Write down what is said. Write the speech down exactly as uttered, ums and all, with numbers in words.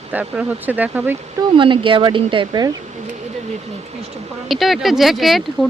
তারপর হচ্ছে দেখাবো একটু মানে গ্যাবার্ডিং টাইপের। এই যে এটা রেট নেই, স্টপ করেন। এটাও একটা জ্যাকেট।